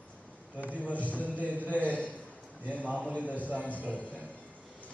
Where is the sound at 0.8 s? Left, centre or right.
Left.